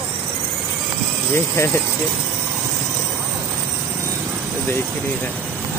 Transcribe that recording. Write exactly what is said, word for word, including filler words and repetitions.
ये है, तो देख ही नहीं रहा।